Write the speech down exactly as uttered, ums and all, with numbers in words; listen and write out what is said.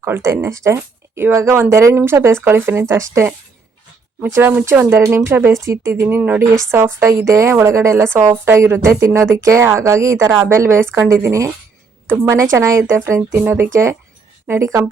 ಕೊಳ್ತೇನೆ ಅಷ್ಟೇ. ಇವಾಗ ಒಂದೆರಡು ನಿಮಿಷ ಬೇಯಿಸ್ಕೊಳ್ಳಿ ಫ್ರೆಂಡ್ಸ್ ಅಷ್ಟೇ. ಮುಚ್ಚಳ ಮುಚ್ಚಿ ಒಂದೆರಡು ನಿಮಿಷ ಬೇಯಿಸಿ ಇಟ್ಟಿದ್ದೀನಿ. ನೋಡಿ ಎಷ್ಟು ಸಾಫ್ಟಾಗಿದೆ, ಒಳಗಡೆ ಎಲ್ಲ ಸಾಫ್ಟಾಗಿರುತ್ತೆ ತಿನ್ನೋದಕ್ಕೆ. ಹಾಗಾಗಿ ಈ ಥರ ಹಬೆಲ್ ಬೇಯಿಸ್ಕೊಂಡಿದ್ದೀನಿ. ತುಂಬಾ ಚೆನ್ನಾಗಿರುತ್ತೆ ಫ್ರೆಂಡ್ಸ್ ತಿನ್ನೋದಕ್ಕೆ. ನೋಡಿ. ಕಂಪ್ಲೀಟ್.